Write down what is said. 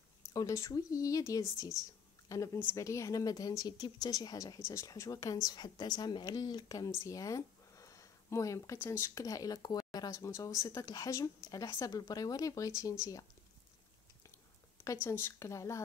اولا شوية ديال الزيت. أنا بالنسبة ليا هنا ما دهنت يدي بتا شي حاجة حيت الحشوه كانت في حد ذاتها معلكه مزيان. المهم بقيت نشكلها إلى كويرات متوسطه الحجم على حسب البريوه اللي بغيتي نتيا. بقيت نشكلها على.